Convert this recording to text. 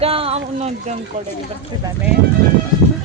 ಈಗ ಅವನೊಂದೊಂದು ಕಡೆಗೆ ಬರ್ತಿದ್ದಾನೆ.